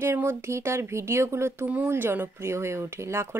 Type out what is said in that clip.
মধ্যেই তার ভিডিওগুলো তুমুল জনপ্রিয় হয়ে ওঠে। লাখো।